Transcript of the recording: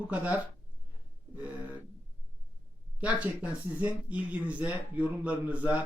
Bu kadar. Gerçekten sizin ilginize, yorumlarınıza,